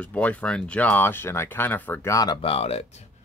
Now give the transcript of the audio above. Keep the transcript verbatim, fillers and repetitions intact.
Boyfriend Josh, and I kind of forgot about it.